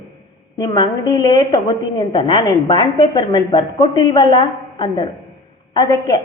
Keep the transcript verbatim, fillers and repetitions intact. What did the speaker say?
ನಿಮ್ಮ ಅಂಗಡೀಲೇ ತಗೋತೀನಿ ಅಂತ ನಾನೇನು ಬಾಂಡ್ ಪೇಪರ್ ಮೇಲೆ ಬರ್ದು ಕೊಟ್ಟಿಲ್ವಲ್ಲ ಅಂದಳು. ಅದಕ್ಕೆ.